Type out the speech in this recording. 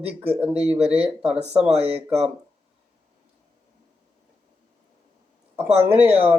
എന്ത് ഇവരെ തടസ്സമായേക്കാം. അപ്പൊ അങ്ങനെയാണ്.